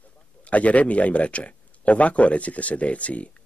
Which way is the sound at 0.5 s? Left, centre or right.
Left.